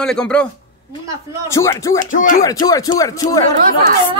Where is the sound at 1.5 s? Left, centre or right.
Centre.